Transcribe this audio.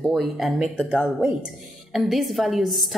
Boy and make the girl wait. And these values